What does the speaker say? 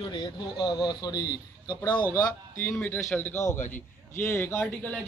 जो रेट हो, सॉरी कपड़ा होगा 3 मीटर शर्ट का होगा जी। ये एक आर्टिकल है।